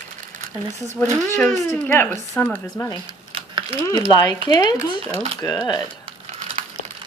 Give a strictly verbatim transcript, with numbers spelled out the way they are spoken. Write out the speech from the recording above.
And this is what he chose to get with some of his money. You like it? Mm-hmm. Oh, good.